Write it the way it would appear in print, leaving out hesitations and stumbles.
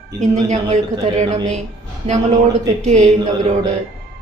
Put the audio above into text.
ഇന്ന് ഞങ്ങൾക്ക് തരണമേ. ഞങ്ങളോട് തെറ്റ് ചെയ്യുന്നവരോട്.